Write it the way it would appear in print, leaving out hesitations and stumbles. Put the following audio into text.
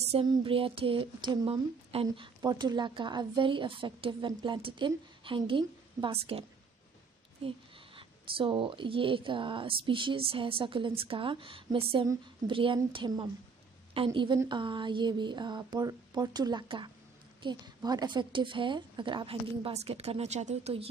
Mesembryanthemum and Portulaca are very effective when planted in hanging basket. So ये एक species है succulents का, Mesembryanthemum, and even ये भी पोर्टुलाका, okay, बहुत इफेक्टिव है। अगर आप हैंगिंग बास्केट करना चाहते हो तो।